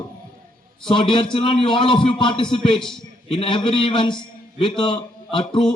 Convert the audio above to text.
So dear children, you all of you participate in every event with a true